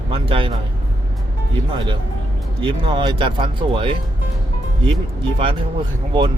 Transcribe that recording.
มั่นใจหน่อย ยิ้มหน่อยเดี๋ยว ยิ้มหน่อย จัดฟันสวย ยิ้มยีฟันให้มือแข็งข้างบน